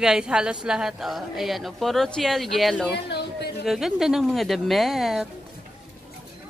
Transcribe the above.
Guys, halos lahat, oh. Ayan, oh. Puro siya yellow. Ang gaganda ng mga damit.